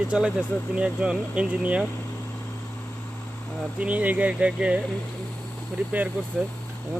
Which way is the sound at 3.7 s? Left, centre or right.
Centre.